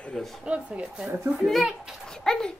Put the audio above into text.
It is. It looks like it fits. That's okay.